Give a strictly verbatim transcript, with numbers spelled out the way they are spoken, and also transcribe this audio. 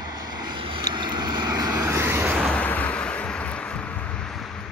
(no speech)